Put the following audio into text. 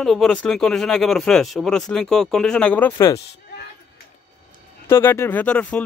উপরে ceiling condition একেবারে fresh, উপরে সিলিং কন্ডিশন একেবারে ফ্রেশ। তো গাড়িটির ভেতরে ফুল।